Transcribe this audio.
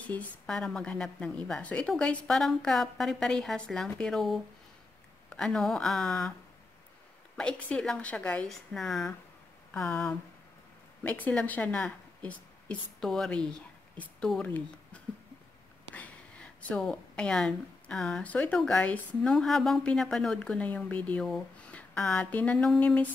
Para maghanap ng iba. So ito guys, parang pare-parehas lang pero ano, maiksi lang siya guys na maiksi lang siya na story. So, ayan. So ito guys, nung habang pinapanood ko na yung video, tinanong ni Miss